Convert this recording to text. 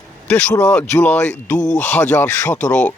3রা July 2017।